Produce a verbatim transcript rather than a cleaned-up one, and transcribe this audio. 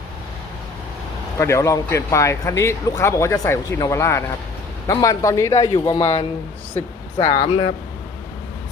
ก็เดี๋ยวลองเปลี่ยนปลายคันนี้ลูกค้าบอกว่าจะใส่หัวฉีดนาวาร่านะครับ น้ำมันตอนนี้ได้อยู่ประมาณ สิบสาม นะครับ